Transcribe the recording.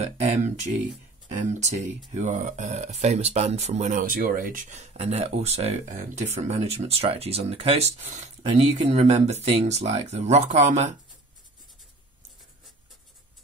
MGMT, who are a famous band from when I was your age, and they're also different management strategies on the coast. And you can remember things like the rock armour.